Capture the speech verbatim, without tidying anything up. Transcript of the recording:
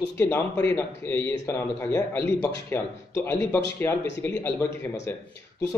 उसके नाम पर ये ना, ये इसका नाम रखा गया है अली बख्श ख्याल। तो अली बख्श ख्याल बेसिकली अलवर की फेमस है। दोस्तों।